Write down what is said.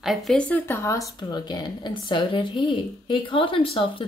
I visited the hospital again, and so did he. He called himself the